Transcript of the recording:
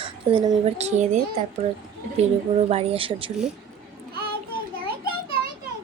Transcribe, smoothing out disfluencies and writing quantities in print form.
তো দেন আমি এবার খেয়ে দিয়ে তারপরে বেরিয়ে পড়বো বাড়ি আসার জন্য।